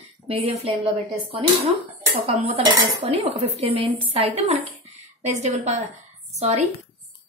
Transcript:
Medium ఫ్లేమ్లో పెట్టేసుకొని మనం ఒక మూత పెట్టేసుకొని ఒక 15 మినిట్స్ అయితే మనకి వెజిటేబుల్ సారీ.